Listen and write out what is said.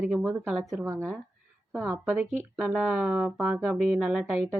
போது கலைச்சிருவாங்க. ஸோ அப்போதைக்கு நல்லா பார்க்க அப்படியே நல்லா டைட்டாக.